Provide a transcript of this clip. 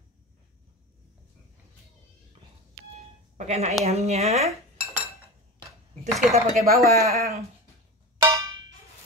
Pakai anak ayamnya. Terus kita pakai bawang.